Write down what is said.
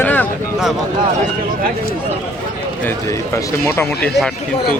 এই যে এই পাশে মোটামুটি হাট কিন্তু।